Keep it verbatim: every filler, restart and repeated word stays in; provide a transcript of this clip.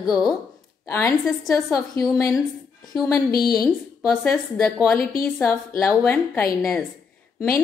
Ago, ancestors of humans, human beings possessed the qualities of love and kindness. Men.